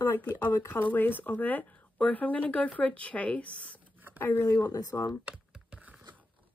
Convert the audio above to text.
And like the other colorways of it, or if I'm gonna go for a chase, I really want this one.